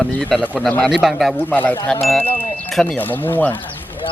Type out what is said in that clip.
วันนี้แต่ละคนนำมานี่บางดาวุฒมาลายพัฒน์นะฮะข้าวเหนียวมะม่วง